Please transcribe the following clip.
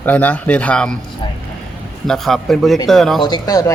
อะไรนะ daytime ใช่ครับ นะครับ เป็นโปรเจคเตอร์เนาะ โปรเจคเตอร์ด้วย